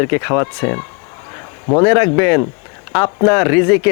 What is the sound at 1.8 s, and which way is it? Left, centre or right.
Speech, left.